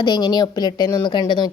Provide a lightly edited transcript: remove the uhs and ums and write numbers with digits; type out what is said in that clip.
അതെങ്ങനെയാണ് ഉപ്പിലിട്ടതെന്നൊന്ന് കണ്ടു നോക്കി.